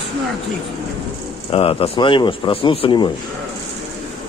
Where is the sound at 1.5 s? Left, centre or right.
Left.